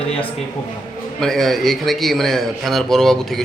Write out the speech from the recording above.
আজকে প্রোগ্রাম। মানে এখানে কি মানে থানার বড়বাবু থেকে?